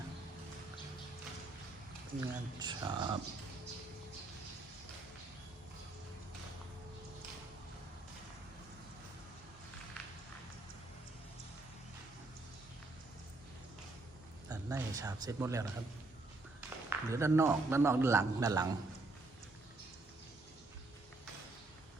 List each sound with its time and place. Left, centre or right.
2.2 s speech: centre
14.5 s a sound: centre
16.6 s a man's voice: centre